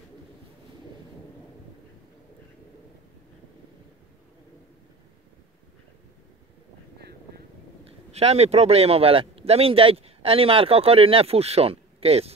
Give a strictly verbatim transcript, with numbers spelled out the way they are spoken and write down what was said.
Semmi probléma vele, de mindegy, Eni már akar, ő ne fusson. Kész.